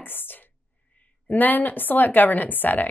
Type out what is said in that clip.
Next, and then select Governance Settings.